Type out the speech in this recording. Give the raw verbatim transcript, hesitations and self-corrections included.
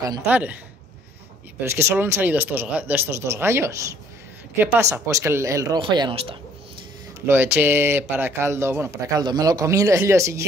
Cantar. Pero es que solo han salido estos, de estos dos gallos. ¿Qué pasa? Pues que el, el rojo ya no está. Lo eché para caldo, bueno, para caldo, me lo comí el día siguiente.